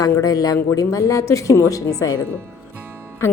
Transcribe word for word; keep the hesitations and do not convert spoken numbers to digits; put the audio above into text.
സങ്കടം എല്ലാം കൂടിയും വല്ലാത്തൊരു ഇമോഷൻസ് ആയിരുന്നു.